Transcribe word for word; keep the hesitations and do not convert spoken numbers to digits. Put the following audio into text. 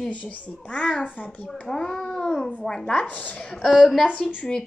Je sais pas, hein, ça dépend, voilà. Euh, merci, tu es